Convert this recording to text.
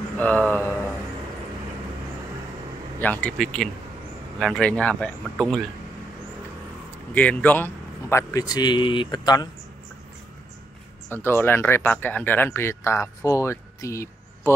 Yang dibikin lenrenya sampai metungul, gendong 4 biji beton. Untuk lenre pakai andalan Betavo tipe.